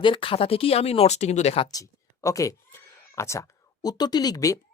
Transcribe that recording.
খাতা থেকেই আমি নোটসটি কিন্তু দেখাচ্ছি। ওকে, আচ্ছা, উত্তরটি লিখবে।